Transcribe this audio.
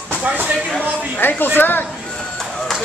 Start shaking him off. Ankle Zach.